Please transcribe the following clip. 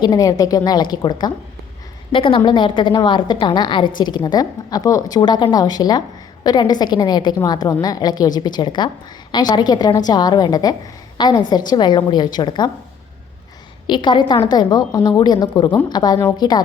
ഇതിന് നേരത്തേക്ക് ഒന്ന് ഇളക്കി കൊടുക്കാം. ഇതൊക്കെ നമ്മൾ നേരത്തെ തന്നെ വറുത്തിട്ടാണ് അരച്ചിരിക്കുന്നത്. അപ്പോൾ ചൂടാക്കേണ്ട ആവശ്യമില്ല. ഒരു 2 സെക്കൻഡ് നേരത്തേക്ക് മാത്രം ഒന്ന് ഇളക്കി യോജിപ്പിച്ചെടുക്കാം. അതിന് കറിക്ക് എത്രയാണോ ചാറ് വേണ്ടത് അതിനനുസരിച്ച് വെള്ളം കൂടി ഒഴിച്ചു കൊടുക്കാം. ഈ കറി തണുത്ത് കഴിയുമ്പോൾ ഒന്നും കൂടി ഒന്ന് കുറുകും. അപ്പോൾ അത് നോക്കിയിട്ട്.